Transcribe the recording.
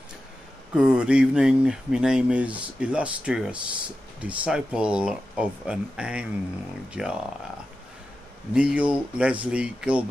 Good evening. My name is Illustrious Disciple of an Angel, Neil Leslie Gilbert.